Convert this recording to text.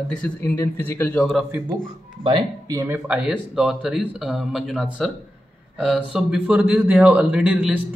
This is Indian Physical Geography book by PMF IAS. The author is Manjunath sir. So before this, they have already released.